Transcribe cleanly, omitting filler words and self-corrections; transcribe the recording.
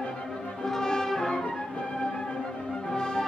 (no speech)